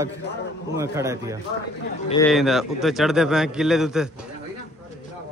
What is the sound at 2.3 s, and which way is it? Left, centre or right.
A man's voice, centre.